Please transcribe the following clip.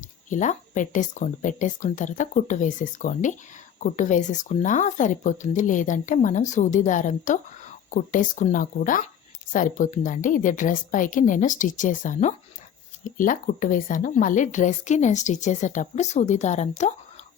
ఇలా పెట్టేసుకోండి. పెట్టేసుకున్న తర్వాత కుట్టు వేసేసుకోండి. కుట్టు వేసేసుకున్నా సరిపోతుంది, లేదంటే మనం సూది దారంతో కుట్టేసుకున్నా కూడా సరిపోతుందండి. ఇది డ్రెస్ పైకి నేను స్టిచ్ చేశాను. ఇలా కుట్టు వేసాను. మళ్ళీ డ్రెస్కి నేను స్టిచ్ చేసేటప్పుడు సూది దారంతో